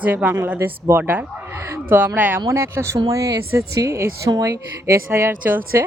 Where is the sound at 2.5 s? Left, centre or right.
Right.